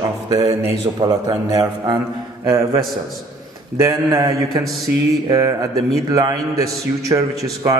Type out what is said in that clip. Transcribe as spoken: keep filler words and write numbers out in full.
Of the nasopalatine nerve and uh, vessels. Then uh, you can see uh, at the midline the suture, which is called